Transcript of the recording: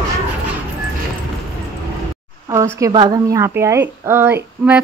और उसके बाद हम यहाँ पे आए। मैं।